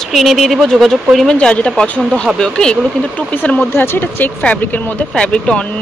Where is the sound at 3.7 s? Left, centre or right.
Left.